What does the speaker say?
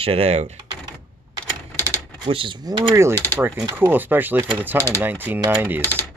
Shit out. Which is really freaking cool, especially for the time, 1990s.